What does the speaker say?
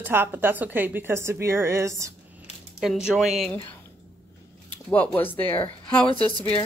Top, but that's okay because Saabir is enjoying what was there. How is this, Saabir?